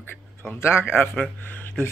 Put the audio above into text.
Vandaag even de